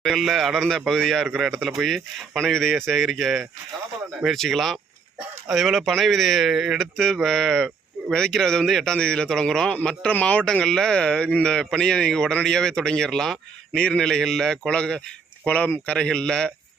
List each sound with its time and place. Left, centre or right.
0.0 s speech: centre
6.9 s a man's voice: centre
13.7 s a man's voice: centre
14.7 s a man's voice: centre